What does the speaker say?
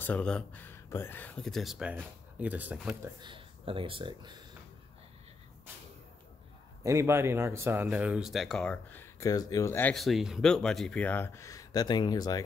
Settled up. But look at this bad. Look at this thing. Look at that. I think it's sick. Anybody in Arkansas knows that car because it was actually built by GPI. That thing is like